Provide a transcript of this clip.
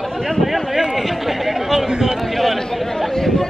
يلا يلا يلا.